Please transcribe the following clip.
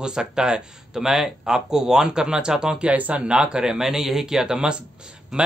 हो सकता है। तो मैं आपको वार्न करना चाहता हूं कि ऐसा ना करें। मैंने यही किया था, मैं।